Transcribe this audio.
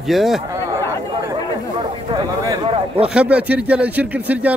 واخا بعتي رجال شركة رجال.